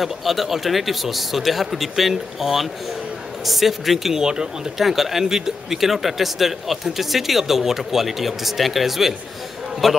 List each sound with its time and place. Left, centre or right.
0.0 s speech: centre
4.1 s speech: centre
4.7 s speech: centre